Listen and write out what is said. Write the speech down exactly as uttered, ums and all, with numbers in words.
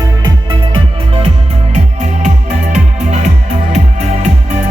(no speech)